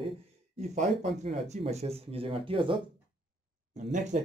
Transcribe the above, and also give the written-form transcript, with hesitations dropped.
ཨི་5.3 ན་ཅི་མ་ཤེས་ངེ་ཞ་ང་ཏི་ཡ་ཟད། ནེགསྚ།